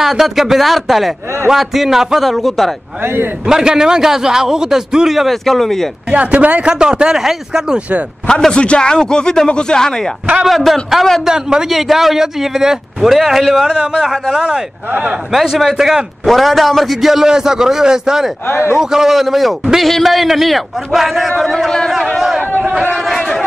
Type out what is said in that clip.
Dadka bidaarta leh waa tii naafada lagu daray. Marka nimankaasu xaquuq dastuuriya bay iska lumiyeen. Yaa timahay ka doorteen, xay iska dhunsheen. Hadda sujaacamu koofidda ma ku seexanaya? Abadan, abadan, madajay gaawanyasiifide. Waryaa, xildhibaanada madaxa dhalaalay meesha may tagaan. Wareedhaha markii geel loo heestaa gorayo heestaane lagu kala wada nimayow. Bixi mayno niyow.